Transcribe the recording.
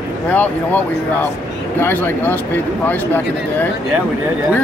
Well, you know what? We guys like us paid the price back in the day. Yeah, we did. Yeah.